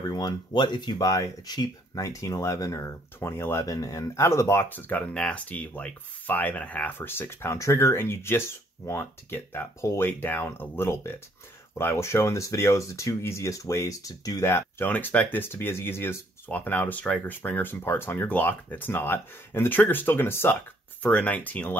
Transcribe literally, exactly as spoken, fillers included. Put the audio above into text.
Everyone, what if you buy a cheap nineteen eleven or twenty eleven and out of the box it's got a nasty like five and a half or six pound trigger and you just want to get that pull weight down a little bit? What I will show in this video is the two easiest ways to do that. Don't expect this to be as easy as swapping out a striker spring or some parts on your Glock. It's not. And the trigger's still gonna suck for a nineteen eleven.